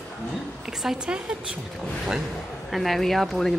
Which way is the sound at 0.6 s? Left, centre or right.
Centre.